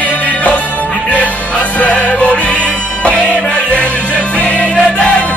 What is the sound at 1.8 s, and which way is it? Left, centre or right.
Music, left.